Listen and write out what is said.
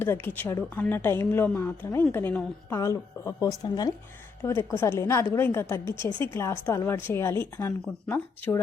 తగ్గించాడు అన్న టైంలో మాత్రమే ఇంకా నేను పాలు పోస్తాను. కానీ లేకపోతే ఎక్కువసార్లు లేను. అది కూడా ఇంకా తగ్గించేసి గ్లాస్తో అలవాటు చేయాలి అని అనుకుంటున్నా. చూడాలి.